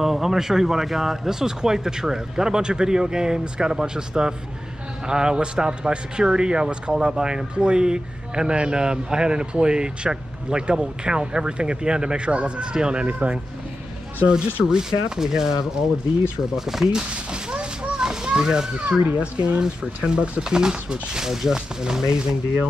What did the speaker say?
I'm going to show you what I got. This was quite the trip. Got a bunch of video games, got a bunch of stuff. I was stopped by security. I was called out by an employee, and then I had an employee check, like double count everything at the end to make sure I wasn't stealing anything. So just to recap, we have all of these for $1 a piece. We have the 3DS games for 10 bucks a piece, which are just an amazing deal.